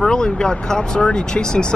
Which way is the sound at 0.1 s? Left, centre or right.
Centre.